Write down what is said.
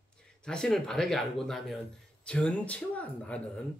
자신을 바르게 알고 나면 전체와 나는